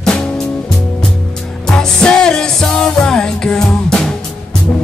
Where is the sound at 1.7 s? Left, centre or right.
Centre.